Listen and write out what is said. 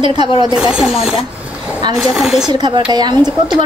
ওদের খাবার ওদের কাছে মজা। আমি যখন দেশের খাবার খাই, আমি যে কতবার।